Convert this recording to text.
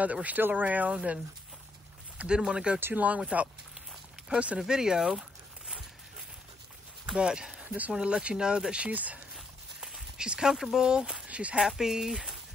That we're still around, and didn't want to go too long without posting a video, but just wanted to let you know that she's comfortable, she's happy.